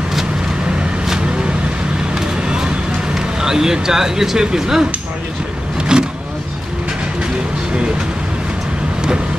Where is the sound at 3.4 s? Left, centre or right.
Centre.